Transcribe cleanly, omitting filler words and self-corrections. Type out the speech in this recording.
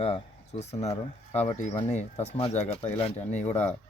చూస్తున్నారు. కాబట్టి ఇవన్నీ తస్మా జాగ్రత్త. ఇలాంటివన్నీ కూడా.